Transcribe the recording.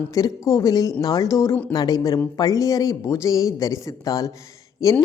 திருக்கோவிலில் நாள்தோறும் நடைபெறும் பள்ளியறை பூஜையை தரிசித்தால் என்ன